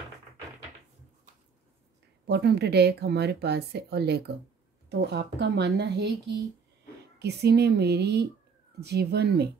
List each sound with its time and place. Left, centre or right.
2.2 s speech: right